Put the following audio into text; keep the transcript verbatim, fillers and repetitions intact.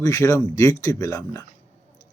সেরকম দেখতে পেলাম না।